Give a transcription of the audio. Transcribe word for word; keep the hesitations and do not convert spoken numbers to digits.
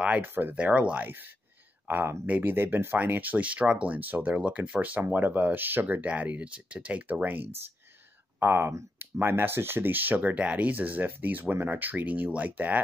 For their life. Um, maybe they've been financially struggling, so they're looking for somewhat of a sugar daddy to, to take the reins. Um, my message to these sugar daddies is if these women are treating you like that,